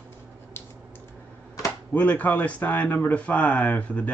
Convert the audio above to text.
Willie Cauley-Stein, number to 5 for the